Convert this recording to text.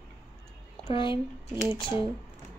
Prime Mewtwo.